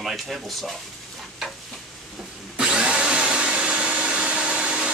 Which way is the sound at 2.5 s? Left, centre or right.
Centre.